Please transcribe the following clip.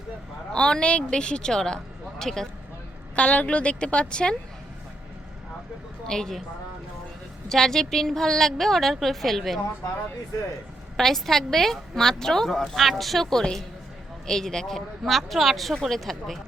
অনেক বেশি চড়া, ঠিক আছে। কালারগুলো দেখতে পাচ্ছেন, এই যে যার যে প্রিন্ট ভালো লাগবে অর্ডার করে ফেলবেন। প্রাইস থাকবে মাত্র 800 করে। এই যে দেখেন, মাত্র 800 করে থাকবে।